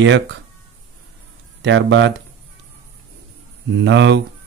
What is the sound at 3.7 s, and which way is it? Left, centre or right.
Speech, right.